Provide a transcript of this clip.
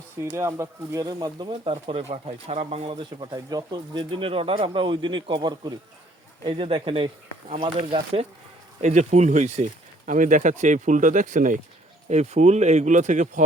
ছিঁড়ে আমরা কুরিয়ারের মাধ্যমে তারপরে পাঠাই, সারা বাংলাদেশে পাঠাই। যত যেদিনের অর্ডার আমরা ওই দিনই কভার করি। এই যে দেখেন, এই আমাদের গাছে এই যে ফুল হয়েছে, আমি দেখাচ্ছি, এই ফুলটা দেখছেন, এই ফুল, এইগুলো থেকে ফল।